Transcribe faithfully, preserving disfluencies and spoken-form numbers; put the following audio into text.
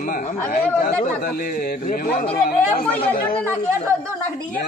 అవే వద్దండి నాకు. రేపు ఎల్లుండి నాకు ఏటి వద్దు, నాకు డిఏ.